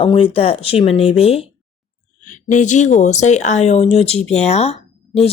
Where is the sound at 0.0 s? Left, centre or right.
Left.